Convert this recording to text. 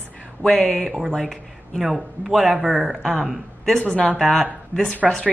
way or like, you know, whatever. This was not that. This frustrated